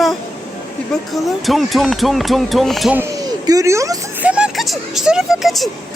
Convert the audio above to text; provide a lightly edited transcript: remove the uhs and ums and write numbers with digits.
Bir bakalım. Tung tung tung tung tung tung. Görüyor musunuz? Hemen kaçın. Şu tarafa kaçın.